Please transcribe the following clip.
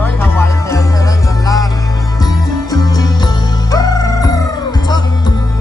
ถวายแขนให้ได้เงินล้าน